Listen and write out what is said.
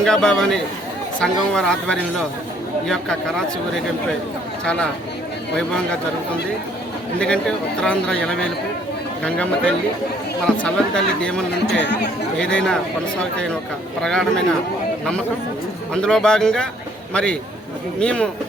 గంగాభవాని సంఘం వారి ఆధ్వర్యంలో ఈ యొక్క కరాచీ ఊరేగింపు చాలా వైభవంగా జరుగుతుంది. ఎందుకంటే ఉత్తరాంధ్ర ఎలవేలుపు గంగమ్మ తల్లి, మన చల్లని తల్లి దేవుళ్ళు ఉంటే ఏదైనా కొనసాగుతాయని ఒక ప్రగాఢమైన నమ్మకం. అందులో భాగంగా మరి మేము